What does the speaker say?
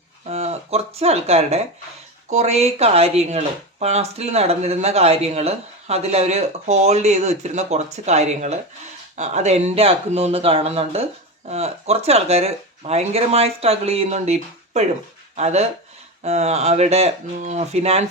കുറച്ച് ആൾക്കാരുടെ കുറേ കാര്യങ്ങൾ, പാസ്റ്റിൽ നടന്നിരുന്ന കാര്യങ്ങൾ, അതിലവർ ഹോൾഡ് ചെയ്ത് വെച്ചിരുന്ന കുറച്ച് കാര്യങ്ങൾ അത് എൻഡാക്കുന്നു എന്ന് കാണുന്നുണ്ട്. കുറച്ച് ആൾക്കാർ ഭയങ്കരമായി സ്ട്രഗിൾ ചെയ്യുന്നുണ്ട് ഇപ്പോഴും. അത് അവരുടെ ഫിനാൻസ്.